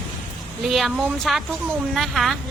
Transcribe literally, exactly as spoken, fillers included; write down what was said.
เหลี่ยมมุมชัดทุกมุมนะคะ